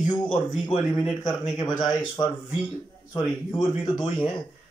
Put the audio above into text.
U और V को eliminate करने के बजाय इस बार you और V तो दो ही हैं।